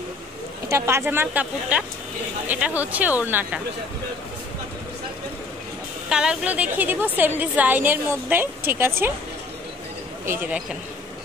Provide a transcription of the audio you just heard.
এটা পাজামার কাপড়টা, এটা হচ্ছে ওড়নাটা। কালারগুলো দেখিয়ে দিব সেম ডিজাইনের মধ্যে, ঠিক আছে? এই যে দেখেন।